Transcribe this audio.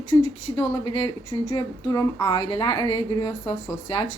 Üçüncü kişi de olabilir. Üçüncü durum aileler araya giriyorsa, sosyal